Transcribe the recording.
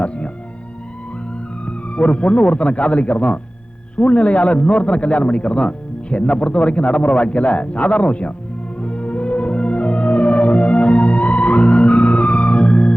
அசிங்கம். ஒரு பொண்ணு ஒருத்தனை காதலிக்கிறதும் சூழ்நிலையால இன்னொருத்தனை கல்யாணம் பண்ணிக்கிறதும் என்னை பொறுத்த வரைக்கும் நடைமுறை வாழ்க்கையில சாதாரண விஷயம்.